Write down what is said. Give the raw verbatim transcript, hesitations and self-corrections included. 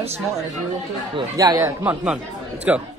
Smart. Yeah, yeah, come on, come on. Let's go.